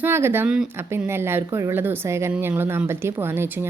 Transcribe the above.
സ്വാഗതം. അപ്പോൾ ഇന്ന് എല്ലാവർക്കും ഒഴിവുള്ള ദിവസമായ കാരണം ഞങ്ങളൊന്ന് അമ്പലത്തിൽ പോകാമെന്ന് വെച്ചു.